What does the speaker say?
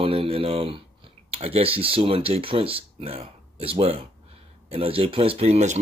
And I guess she's suing J. Prince now as well. And J. Prince pretty much